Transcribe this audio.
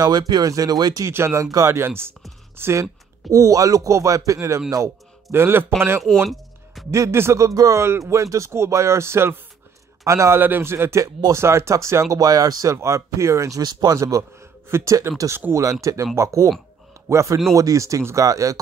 Where parents and where teachers and guardians saying, who I look over a pitney them now. They left on their own. This little girl went to school by herself, and all of them sitting there take bus or taxi and go by herself. Our parents responsible for take them to school and take them back home. We have to know these things,